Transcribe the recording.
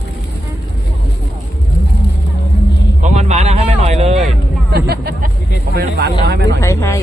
ของหวานๆนะให้แม่หน่อยเลย ของหวานๆเอาให้แม่หน่อย ไผให้